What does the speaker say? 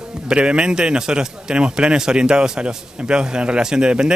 Brevemente, nosotros tenemos planes orientados a los empleados en relación de dependencia.